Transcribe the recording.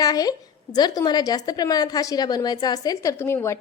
आहे. जर तुम्हाला जास्त प्रमाणात हा शिरा बनवायचा असेल तर तुम्ही.